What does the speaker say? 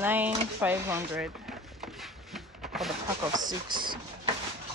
9,500 for the pack of 6.